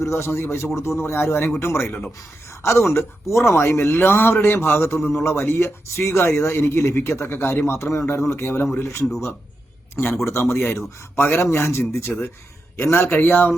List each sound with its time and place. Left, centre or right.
0.0 s speech: left
2.9 s speech: left
10.2 s speech: left
12.1 s speech: centre
12.7 s speech: left